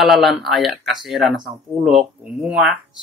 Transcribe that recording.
Lalan aya' 9 na 10 kumua,